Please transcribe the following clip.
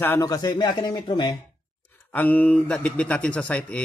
Sa ano kasi, may akin yung metro me. Ang bitbit natin sa site.